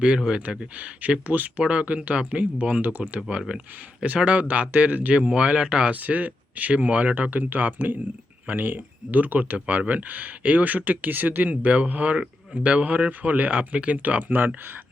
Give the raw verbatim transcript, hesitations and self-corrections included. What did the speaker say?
বের হয়ে থাকে, সেই পুঁজ পড়াও কিন্তু আপনি বন্ধ করতে পারবেন। এছাড়াও দাঁতের যে ময়লাটা আছে সেই ময়লাটাও কিন্তু আপনি মানে দূর করতে পারবেন। এই ওষুধটি কিছুদিন ব্যবহার ব্যবহারের ফলে আপনি কিন্তু আপনার।